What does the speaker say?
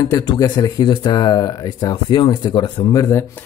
Tú que has elegido esta opción, este corazón verde,